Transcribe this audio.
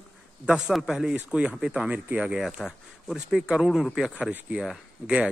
10 साल पहले इसको यहाँ पे तामीर किया गया था और इस पर करोड़ों रुपया खर्च किया गया।